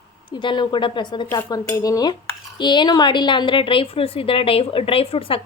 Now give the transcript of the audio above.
ಇದನ್ನು ಕೂಡ ಪ್ರಸಾದಕ್ಕೆ ಹಾಕ್ಕೊತ ಇದ್ದೀನಿ. ಏನು ಮಾಡಿಲ್ಲ ಅಂದರೆ ಡ್ರೈ ಫ್ರೂಟ್ಸ್ ಇದ್ದರೆ ಡ್ರೈ ಫ್ರೂಟ್ಸ್.